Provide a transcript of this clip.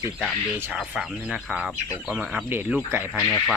ติดตามเดชาฟาร์มด้วยนะครับ ผมก็มาอัปเดตลูกไก่ภายในฟาร์ม